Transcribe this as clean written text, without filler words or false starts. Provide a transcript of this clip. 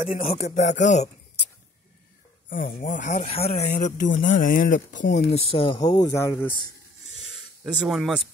I didn't hook it back up. Oh, wow. How did I end up doing that? I ended up pulling this hose out of this. This one must